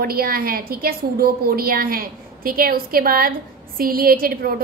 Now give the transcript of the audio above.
हैं, ठीक है, सूडोपोडिया हैं, ठीक है। उसके बाद सीलिएटेड।